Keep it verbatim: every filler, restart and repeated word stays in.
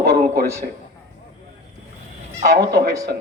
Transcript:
বরণ করেছে, আহত হয়েছেন।